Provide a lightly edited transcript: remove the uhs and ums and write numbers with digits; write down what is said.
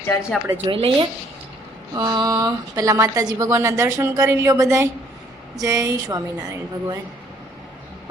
ચાલશે, આપણે જોઈ લઈએ. પહેલાં માતાજી ભગવાનના દર્શન કરી લ્યો બધાય. જય સ્વામિનારાયણ ભગવાન.